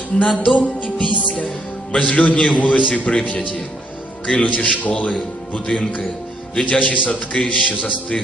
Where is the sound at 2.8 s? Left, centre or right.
Left.